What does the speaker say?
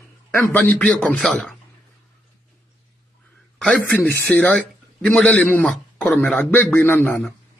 Un va-nu-pied comme ça là. Xa i findi se ra, yi modèle mu ma kɔrɔmɛ ra, gbegbe nan na na.